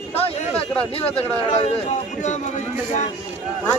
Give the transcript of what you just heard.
என்னடா கடா நீராத்த கடா இது?